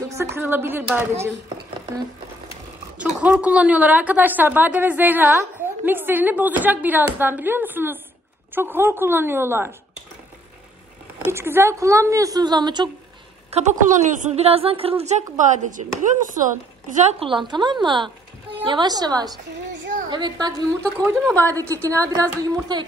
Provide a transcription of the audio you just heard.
Yoksa kırılabilir Badeciğim. Hı. Çok hor kullanıyorlar arkadaşlar. Bade ve Zehra mikserini bozacak birazdan, biliyor musunuz? Çok hor kullanıyorlar. Hiç güzel kullanmıyorsunuz ama çok kaba kullanıyorsunuz. Birazdan kırılacak Badeciğim, biliyor musun? Güzel kullan, tamam mı? Yavaş yavaş. Kıracağım. Evet bak, yumurta koydun mu Bade kekine? Biraz da yumurta.